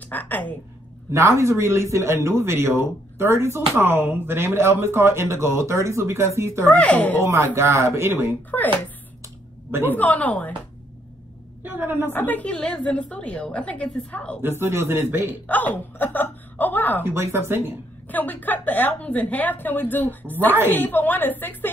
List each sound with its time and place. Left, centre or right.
0.1 s a woman's voice: left
1.1 s speech: right
6.7 s a woman's voice: centre
7.2 s speech: right
8.5 s a woman's voice: left
9.7 s a woman's voice: right
9.9 s a woman's voice: left
11.6 s speech: right
12.1 s a woman's voice: left
12.4 s a woman's voice: centre
14.6 s speech: right
15.4 s a woman's voice: left
17.0 s speech: right
18.0 s a woman's voice: left